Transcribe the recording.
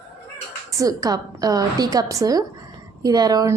Cup tea cups. ఇది around.